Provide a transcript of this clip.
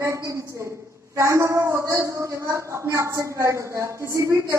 के बीच में। Prime number होता है जो केवल अपने आप से डिवाइड होता है। किसी भी।